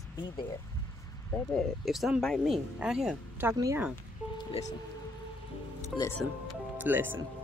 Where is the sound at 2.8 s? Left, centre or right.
Centre.